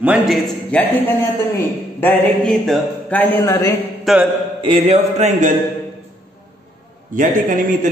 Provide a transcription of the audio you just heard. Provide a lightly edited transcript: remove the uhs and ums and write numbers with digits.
म्हणजेच या ठिकाणी आता मी डायरेक्टली इथं काय लिहिणार आहे, तर area of triangle या ठिकाणी मी इथं.